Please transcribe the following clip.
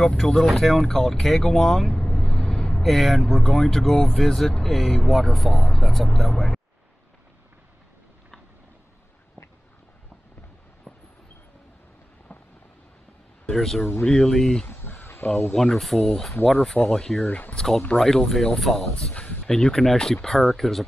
Up to a little town called Kagawong, and we're going to go visit a waterfall that's up that way. There's a really wonderful waterfall here. It's called Bridal Veil Falls, and you can actually park. There's a